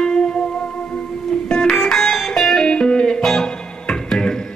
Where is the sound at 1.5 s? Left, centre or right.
Centre.